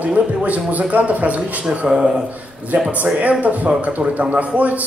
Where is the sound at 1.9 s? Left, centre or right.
Right.